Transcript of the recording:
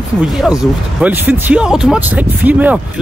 wo jeder sucht. Weil ich finde hier automatisch direkt viel mehr.